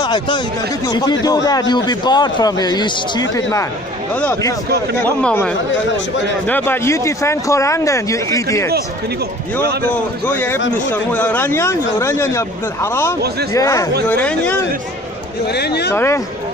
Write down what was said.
If you do that, you'll be barred from here, you stupid man. One moment. No, but you defend Quran then, you idiot. Can you go? You go يا ابن الشرموطة. Iranian? You Iranian يا ابن الحرام؟ Yeah. You Iranian? You Iranian? Sorry?